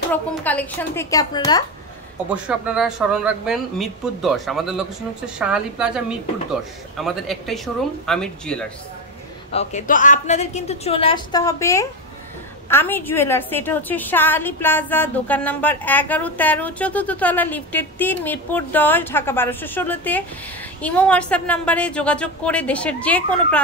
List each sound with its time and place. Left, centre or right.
0.1 s a woman's voice: centre
2.3 s a woman's voice: centre
9.5 s a woman's voice: left; by 23.6 s centre